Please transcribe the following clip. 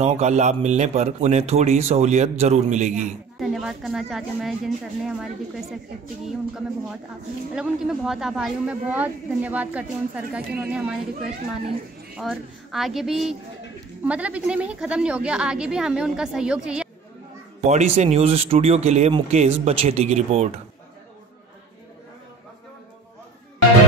का लाभ मिलने पर उन्हें थोड़ी सहूलियत जरूर मिलेगी। धन्यवाद करना चाहती हूँ मैं जिन सर ने हमारी रिक्वेस्ट एक्सेप्ट की, उनका मैं बहुत मतलब उनकी मैं बहुत आभारी हूँ। मैं बहुत धन्यवाद करती हूँ उन सर का कि उन्होंने हमारी रिक्वेस्ट मानी और आगे भी मतलब इतने में ही ख़त्म नहीं हो गया, आगे भी हमें उनका सहयोग चाहिए। पौड़ी से न्यूज़ स्टूडियो के लिए मुकेश बछेती की रिपोर्ट।